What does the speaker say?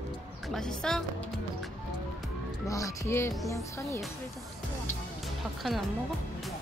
맛있어? 와, 뒤에 그냥 산이 예술이다. 박하는 안 먹어?